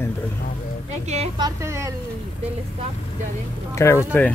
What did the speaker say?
Es que es parte del staff de adentro. ¿Cree usted?